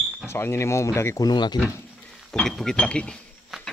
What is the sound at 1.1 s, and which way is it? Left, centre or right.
Speech, left.